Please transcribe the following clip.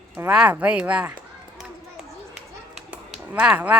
વાહ ભાઈ વાહ, વાહ વાહ.